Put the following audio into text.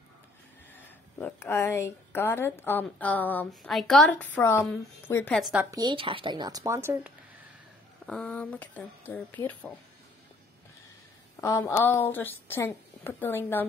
Look, I got it. I got it from weirdpets.ph, hashtag not sponsored. Look at them. They're beautiful. I'll just put the link down